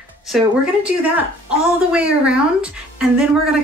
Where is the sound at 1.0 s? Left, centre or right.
Centre.